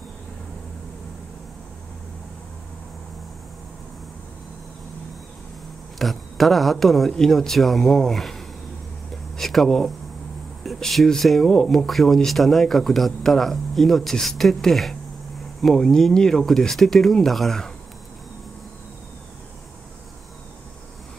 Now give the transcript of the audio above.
だったら後の命はもう、しかも終戦を目標にした内閣だったら命捨てて、もう226で捨ててるんだから。